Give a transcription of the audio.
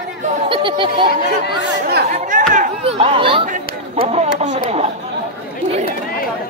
ಇಬ್ರು.